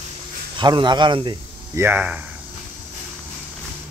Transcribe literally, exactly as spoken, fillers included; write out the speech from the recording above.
바로 나가는데, 이야.